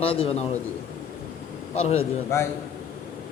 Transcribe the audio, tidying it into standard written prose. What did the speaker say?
দিবেন, আমরা দিকে পার হয়ে দিবেন। ভাই।